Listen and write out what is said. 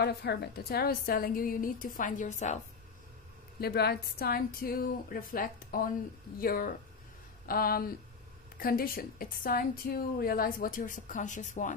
Of Hermit. The tarot is telling you you need to find yourself. Libra, it's time to reflect on your condition. It's time to realize what your subconscious wants.